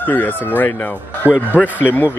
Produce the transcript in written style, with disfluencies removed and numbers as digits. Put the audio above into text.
Experiencing right now. We'll briefly move.